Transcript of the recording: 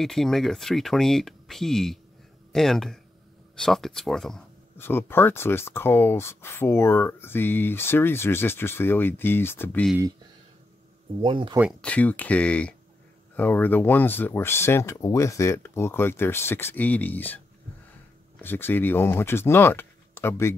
ATmega328P and sockets for them. So the parts list calls for the series resistors for the LEDs to be 1.2K. However, the ones that were sent with it look like they're 680s. 680 ohm, which is not a big